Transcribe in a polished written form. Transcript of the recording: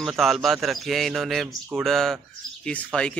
मुतालबात रखे हैं इन्होंने कूड़ा की सफाई के।